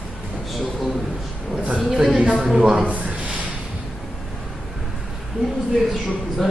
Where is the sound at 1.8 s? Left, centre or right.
Centre.